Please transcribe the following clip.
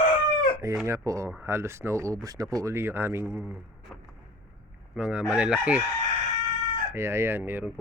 Ayan nga po, oh, halos nauubos na po uli yung aming mga malalaki. Kaya ayan, meron po.